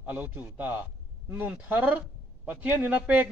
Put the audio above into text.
a lo tul ta. Nun thar Pathianin a pek.